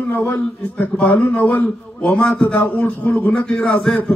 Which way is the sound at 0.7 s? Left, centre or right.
Left.